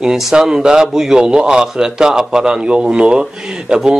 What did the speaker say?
İnsan da bu yolu, axirətə aparan yolunu, bunlar.